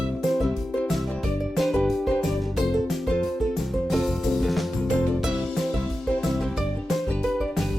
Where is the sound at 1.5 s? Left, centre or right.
Centre.